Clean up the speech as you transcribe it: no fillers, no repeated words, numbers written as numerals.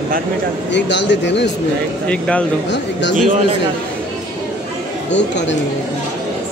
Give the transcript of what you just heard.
बाद में डाल, एक डाल देते हैं ना इसमें। एक डाल दो। हाँ, एक डाल दो इसमें से। दो काटे मेरे को।